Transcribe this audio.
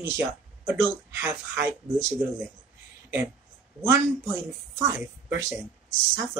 Indonesia adult have high blood sugar level, and 1.5% suffer.